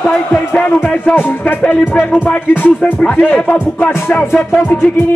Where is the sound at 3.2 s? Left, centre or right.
Left.